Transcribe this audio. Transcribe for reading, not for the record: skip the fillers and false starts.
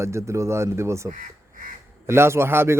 ഹജ്ജത്തുൽ വദാഇന്റെ ദിവസം എല്ലാ സ്വഹാബികളും.